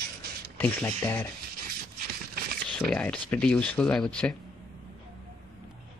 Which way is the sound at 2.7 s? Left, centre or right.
Centre.